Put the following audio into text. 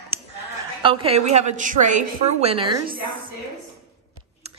Okay, we have a tray for winners.